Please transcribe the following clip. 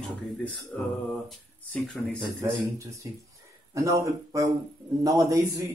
This synchronicity. That's very interesting. And now, well, nowadays.